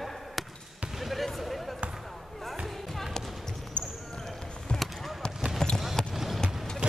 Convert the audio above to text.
Żeby ręka została, tak?